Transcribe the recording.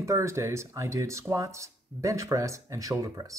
Thursdays, I did squats, bench press, and shoulder press.